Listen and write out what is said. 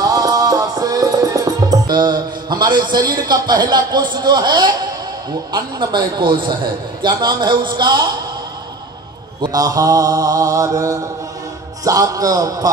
से। हमारे शरीर का पहला कोष जो है वो अन्नमय कोष है। क्या नाम है उसका? आहार। साक।